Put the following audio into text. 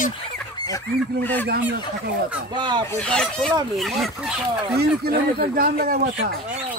3 kilometre जाम लगा फंसा हुआ था। बाप रे, खोला में मत पूछो। 3 किलोमीटर जाम लगा हुआ था।